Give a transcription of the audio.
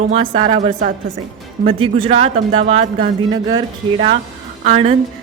સારા વરસાદ થશે. મધ્ય ગુજરાત, અમદાવાદ, ગાંધીનગર, ખેડા, આણંદ.